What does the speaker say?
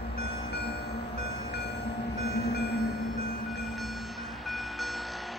(no speech)